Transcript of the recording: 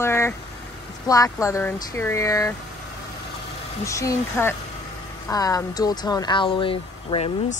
It's black leather interior, machine cut dual tone alloy rims.